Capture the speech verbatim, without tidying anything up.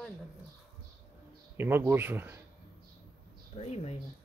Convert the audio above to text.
Ima gužve. Pa ima, ima.